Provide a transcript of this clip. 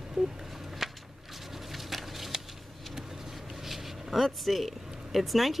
Boop. Let's see. It's 19.